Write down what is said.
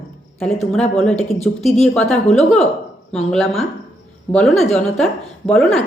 তাহলে তোমরা বলো, এটা কি যুক্তি দিয়ে কথা হলো গো মঙ্গলা মা? বলো না জনতা, বলো না।